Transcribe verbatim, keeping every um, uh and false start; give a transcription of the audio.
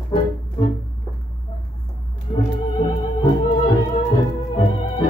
(no speech)